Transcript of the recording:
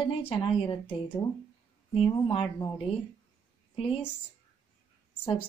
ಚೆನ್ನಾಗಿರುತ್ತೆ ಇದು. ನೀವು ಮಾಡಿ ನೋಡಿ ಪ್ಲೀಸ್.